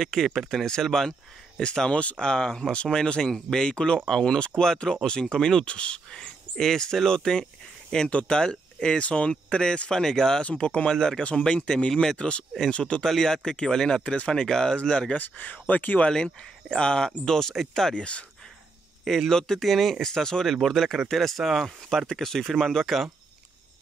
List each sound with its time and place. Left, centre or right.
0.0 s speech: centre
10.4 s speech: left
15.1 s speech: left
16.0 s speech: centre
17.9 s speech: left
19.0 s speech: centre